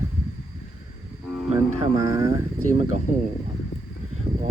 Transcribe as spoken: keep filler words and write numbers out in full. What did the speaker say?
มันถ้ามาจี้มันก็หู้